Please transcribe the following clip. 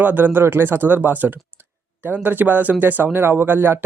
दरानंतर भेटले 7062. त्यानंतरची बाजार समिती आहे सावनेर, आवक आली.